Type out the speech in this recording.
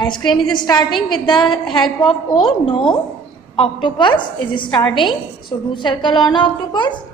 Ice cream is starting with the help of O? No. Octopus is starting. So do circle on octopus.